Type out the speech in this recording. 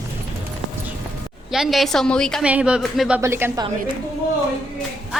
Yan guys, so umuwi kami. May babalikan pa kami.